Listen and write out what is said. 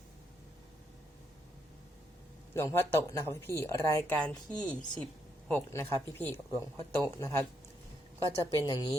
หลวงพ่อโตะนะครับพี่ๆรายการที่16นะครับพี่ๆหลวงพ่อโตะนะครับ ก็จะเป็นอย่างนี้